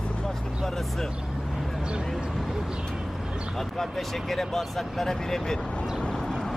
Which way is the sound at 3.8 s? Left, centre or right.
Centre.